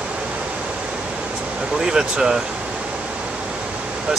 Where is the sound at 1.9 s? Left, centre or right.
Centre.